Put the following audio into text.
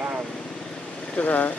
Look at that.